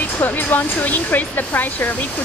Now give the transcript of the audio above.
We want to increase the pressure, we could.